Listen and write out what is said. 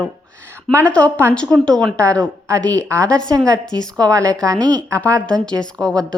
మనతో పంచుకుంటూ ఉంటారు. అది ఆదర్శంగా తీసుకోవాలే కానీ అపార్థం చేసుకోవద్దు.